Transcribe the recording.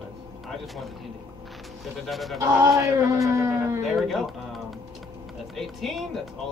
I just want the TNT. Iron. There we go. That's 18. That's all.